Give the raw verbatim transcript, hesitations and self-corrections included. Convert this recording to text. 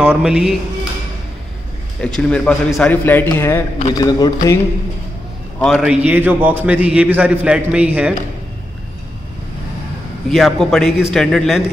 Normally actually मेरे पास अभी सारी फ्लैट ही हैं, which is a good thing. और ये जो बॉक्स में थी ये भी सारी फ्लैट में ही है। ये आपको पड़ेगी स्टैंडर्ड लेंथ।